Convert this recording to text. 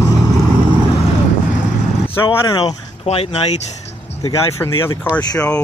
So, I don't know, quiet night. The guy from the other car show.